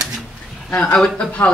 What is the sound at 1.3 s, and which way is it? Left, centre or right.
Speech, left.